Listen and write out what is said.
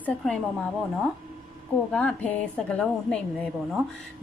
Screen ပေါ်မှာပေါ့နော်ကိုကဘယ်စကားလုံးကိုနှိပ်မလဲပေါ့နော်။